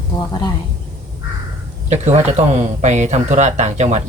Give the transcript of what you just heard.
ตัวก็ได้ ก็คือว่าจะต้องไปทำธุระต่างจังหวัด